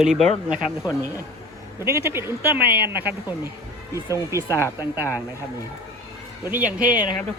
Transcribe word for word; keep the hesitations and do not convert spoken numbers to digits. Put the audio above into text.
รีเบิร์ดนะครับทุกคนนี้ ตัวนี้ก็จะเป็นอุลตร้าแมนนะครับทุกคนนี่ปีทรงปีศาจต่างๆนะครับนี่ ตัวนี้อย่างเท่นะครับทุก